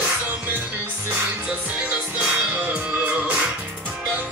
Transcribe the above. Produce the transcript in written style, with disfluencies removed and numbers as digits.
So many scenes I say.